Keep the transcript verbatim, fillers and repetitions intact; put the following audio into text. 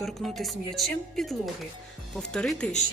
Торкнутись м'ячем підлоги, повторити.